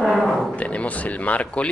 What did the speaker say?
Tenemos el marco.